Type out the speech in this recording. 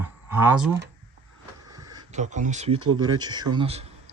Газу. Так, а ну світло, до речі, що у нас?